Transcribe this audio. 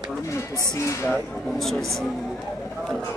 Olumu ne tusiiga ku nsozi.